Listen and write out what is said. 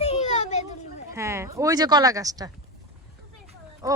হ্যাঁ, ওই যে কলা গাছটা। ও।